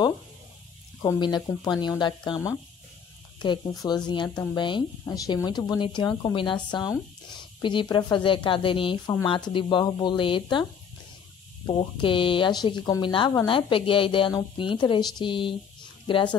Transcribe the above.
Combina com o paninho da cama, que é com florzinha também. Achei muito bonitinho a combinação. Pedi para fazer a cadeirinha em formato de borboleta, porque achei que combinava, né? Peguei a ideia no Pinterest e graças